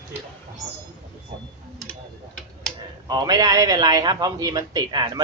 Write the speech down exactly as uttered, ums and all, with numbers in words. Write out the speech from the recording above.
ออกไม่ได้ไม่เป็นไรครับเพราะบางทีมันติดอ่ะ